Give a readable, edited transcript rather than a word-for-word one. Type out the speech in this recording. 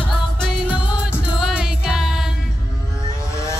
ออกไปลุ้นด้วยกัน